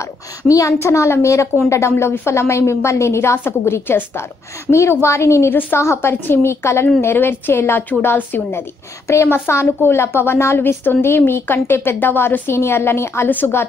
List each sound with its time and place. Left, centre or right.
0.4 s a woman's voice: left